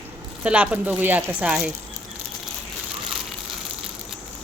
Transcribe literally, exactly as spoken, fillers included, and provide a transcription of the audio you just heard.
चला, आपण बघूया कसा आहे.